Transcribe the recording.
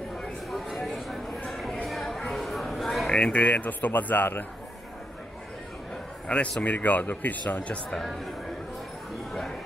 Entri dentro sto bazar. Adesso mi ricordo, qui ci sono già stato.